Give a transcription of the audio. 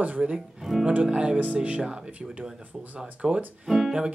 Really, we're not doing the A over C sharp if you were doing the full size chords. Now we're